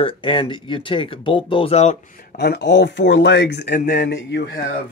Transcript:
And you take both those out on all four legs, and then you have